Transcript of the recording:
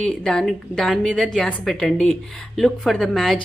దాని మీద ధ్యాస పెట్టండి. Look for the magic.